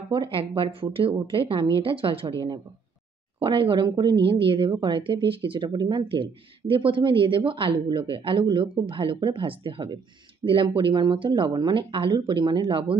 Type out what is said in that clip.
তারপর একবার ফুটে উঠলে নামিয়ে এটা জল ছড়িয়ে নেব। কড়াই গরম করে নিয়ে দিয়ে দেবো কড়াইতে বেশ কিছুটা পরিমাণ তেল। দিয়ে প্রথমে দিয়ে দেবো আলুগুলোকে। আলুগুলো খুব ভালো করে ভাজতে হবে। দিলাম পরিমাণ মতো লবণ, মানে আলুর পরিমাণে লবণ।